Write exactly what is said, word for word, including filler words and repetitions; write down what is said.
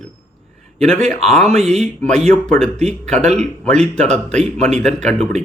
எனவே ஆமையை மையப்படுத்தி கடல் வழித்தடத்தை மனிதன் கண்டுபிடிக்கிறான்.